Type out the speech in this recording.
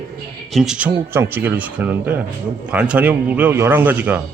김치 청국장 찌개를 시켰는데 반찬이 무려 11가지가.